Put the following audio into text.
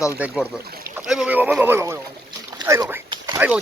తెగ్గకూడదు. అయ్ బాబోయ్, బాబోయ్, బాబోయ్, బాబోయ్. అయ్ బాబోయ్, అయ్ బాబోయ్.